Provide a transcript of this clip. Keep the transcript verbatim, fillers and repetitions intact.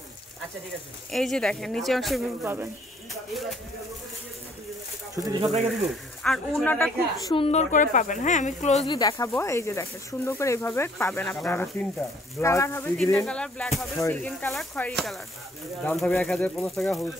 এই যে দেখেন, নিচের অংশ এভাবে পাবেন। আর ওড়নাটা খুব সুন্দর করে পাবেন। হ্যাঁ, আমি ক্লোজলি দেখাবো। এই যে দেখেন, সুন্দর করে এইভাবে পাবেন আপনারা। তিনটা কালার হবে, তিনটা কালার, ব্ল্যাক হবে, sea green colour, খয়েরি কালার। দাম থাকবে এক হাজার পঞ্চাশ টাকা।